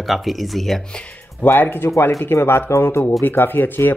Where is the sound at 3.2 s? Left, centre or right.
Left.